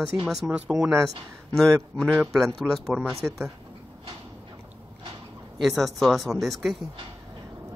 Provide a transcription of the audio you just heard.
Así más o menos pongo unas 9 plántulas por maceta. Estas todas son de esqueje.